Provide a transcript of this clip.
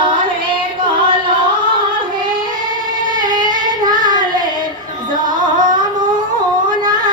কলহে ঢালে যমুনা।